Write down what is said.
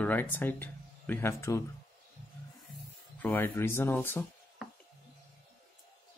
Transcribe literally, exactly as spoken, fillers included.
Right side we have to provide reason also.